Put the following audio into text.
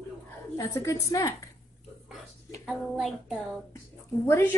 That's a good snack. I like those. What is your